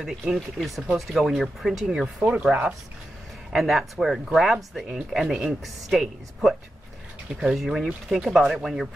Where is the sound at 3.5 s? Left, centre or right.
Centre.